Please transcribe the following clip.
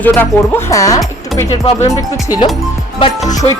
পুজোটা করবো। হ্যাঁ, একটু পেটের প্রবলেমটা একটু ছিল, বাট শরীর।